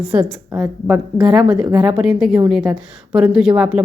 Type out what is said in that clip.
घरापर्यंत घेऊन येतात. परंतु जेव्हा आपलं.